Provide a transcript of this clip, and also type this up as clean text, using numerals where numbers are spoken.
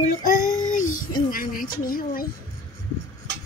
លោកអើយនឹងអាណាឈ្នះហើយ។